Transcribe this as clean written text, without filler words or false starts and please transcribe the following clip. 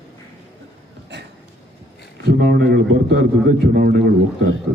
ಚುನಾವಣೆಗಳು ಬರ್ತಾ ಇರ್ತದೆ, ಚುನಾವಣೆಗಳು ಹೋಗ್ತಾ ಇರ್ತದೆ.